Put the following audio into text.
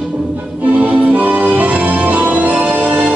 (no speech)